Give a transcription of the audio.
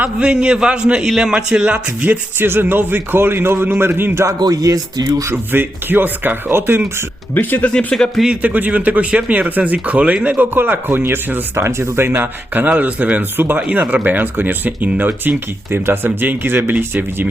A wy nieważne ile macie lat, wiedzcie, że nowy call i nowy numer Ninjago jest już w kioskach. O tym byście też nie przegapili tego 9 sierpnia recenzji kolejnego kola. Koniecznie zostańcie tutaj na kanale, zostawiając suba i nadrabiając koniecznie inne odcinki. Tymczasem dzięki, że byliście. Widzimy